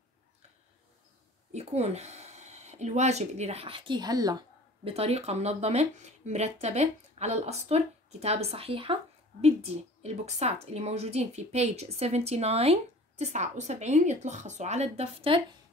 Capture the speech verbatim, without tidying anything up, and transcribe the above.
يكون الواجب اللي راح أحكيه هلا بطريقة منظمة مرتبة على الأسطر، كتابة صحيحة. بدي البوكسات اللي موجودين في page تسعة وسبعين تسعة وسبعين يتلخصوا على الدفتر.